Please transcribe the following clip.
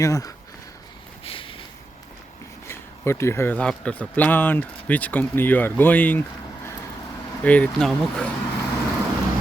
What you have after the plan, which company you are going, એ રીતના અમુક.